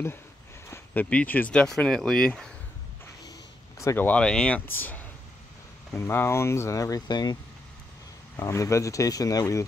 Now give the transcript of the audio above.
The beach is definitely, looks like a lot of ants and mounds and everything. The vegetation that we